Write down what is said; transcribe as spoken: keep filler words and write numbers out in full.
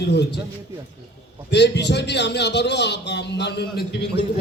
হয়েছে। তো এই বিষয়টি আমি আবারও মাননীয় নেতৃবৃন্দকে।